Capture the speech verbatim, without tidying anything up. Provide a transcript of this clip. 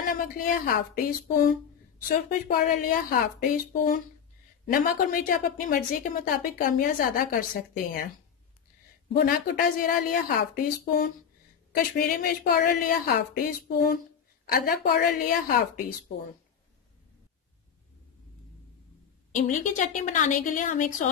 नमक लिया half tea spoon, सुरख मिर्च पाउडर लिया हाफ टी स्पून। नमक और मिर्च आप अपनी मर्जी के मुताबिक कम या ज़्यादा कर सकते हैं। भुना कुटा ज़ीरा लिया half tea spoon, Kashmiri मिर्च पाउडर लिया हाफ टी स्पून, अदरक पाउडर लिया हाफ टी स्पून। इमली की चटनी बनाने के लिए हम एक सॉस।